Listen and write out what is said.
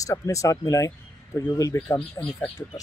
अपने साथ मिलाएं तो you will become an effective person.